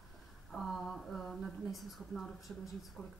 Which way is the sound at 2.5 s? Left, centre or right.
Centre.